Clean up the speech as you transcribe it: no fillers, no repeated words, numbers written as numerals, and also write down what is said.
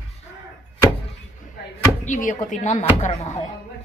ये भी कति ना ना करना है।